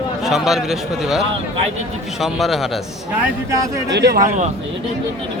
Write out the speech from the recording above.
সোমবার বৃহস্পতিবার, সোমবারে হাট আছে। এটা ভালো আছে, এটা।